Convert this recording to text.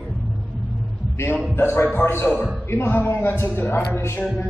That's right, party's over. You know how long I took to iron this shirt, man?